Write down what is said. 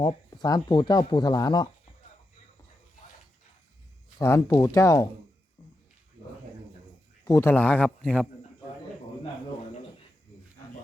ศาลปู่เจ้าปู่ถลาเนาะ ศาลปู่เจ้า ปู่ถลาครับนี่ครับ